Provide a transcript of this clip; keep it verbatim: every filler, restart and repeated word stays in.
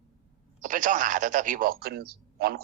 ก็เป็นสองหาแต่ถ้าผีบอกขึ้นหอน